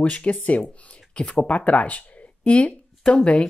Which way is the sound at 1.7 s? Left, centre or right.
Left.